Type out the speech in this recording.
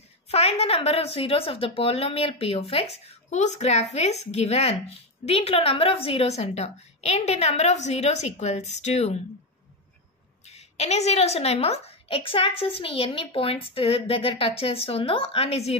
Find the number of zeros of the polynomial p of x whose graph is given. దీంట్లో number of zeros అంట. ఏంటి number of zeros equals to ఎన్ని zeros ఉన్నాయమ్మా? X యాక్సిస్ని ఎన్ని points దగ్గర touch చేస్తుందో అన్ని.